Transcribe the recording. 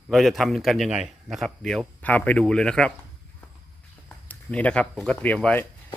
เราจะทำกันยังไงนะครับ เดี๋ยวพาไปดูเลยนะครับ นี่นะครับผมก็เตรียมไว้